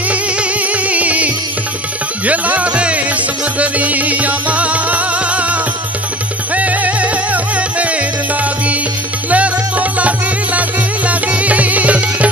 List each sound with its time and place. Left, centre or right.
0.1 s music: right
9.3 s music: right